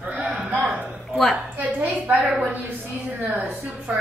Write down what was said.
Mom. What? It tastes better when you season the soup first.